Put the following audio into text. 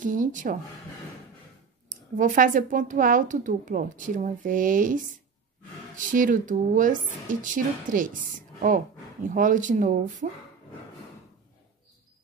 Seguinte, ó. Vou fazer o ponto alto duplo, ó. Tiro uma vez, tiro duas e tiro três. Ó, enrolo de novo.